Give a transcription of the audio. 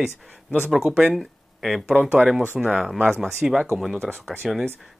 No se preocupen, pronto haremos una más masiva, como en otras ocasiones.